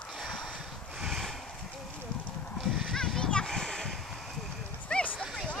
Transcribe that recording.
It's very slippery.